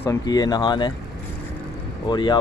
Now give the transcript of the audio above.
मौसम की ये नहान है और यह।